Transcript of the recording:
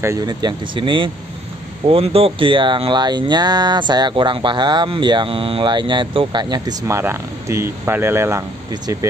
Unit yang di sini. Untuk yang lainnya saya kurang paham, yang lainnya itu kayaknya di Semarang, di Balai Lelang, di JP.